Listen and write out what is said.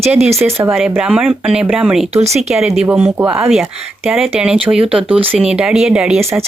બીજે દિવસે સવારે બ્રાહ્મણ અને બ્રાહ્મણી તુલસી ક્યારે દીવો મૂકવા આવ્યા ત્યારે તેણે જોયું તો તુલસીની ડાળીએ ડાળીએ સાચા.